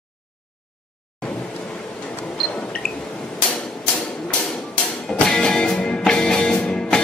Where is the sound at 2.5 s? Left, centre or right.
Left.